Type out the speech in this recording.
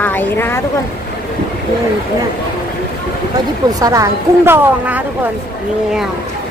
ายนะคะทุกคน นี่เนี่ย ก็ญี่ปุ่นสาหร่ายกุ้งดองนะคะทุกคนเนี่ย